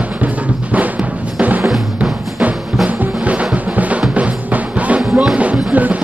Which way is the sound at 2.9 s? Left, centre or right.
Right.